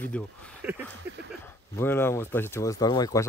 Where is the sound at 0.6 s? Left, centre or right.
Centre.